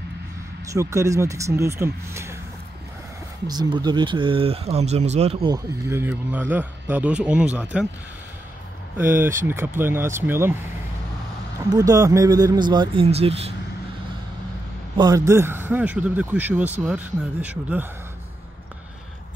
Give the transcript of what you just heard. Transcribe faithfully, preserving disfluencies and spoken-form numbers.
Çok karizmatiksin dostum. Bizim burada bir e, amcamız var. O ilgileniyor bunlarla. Daha doğrusu onun zaten. E, şimdi kapılarını açmayalım. Burada meyvelerimiz var. İncir vardı. Ha, şurada bir de kuş yuvası var. Nerede? Şurada.